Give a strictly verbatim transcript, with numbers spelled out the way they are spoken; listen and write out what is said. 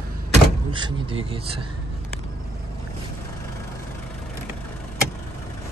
Больше не двигается.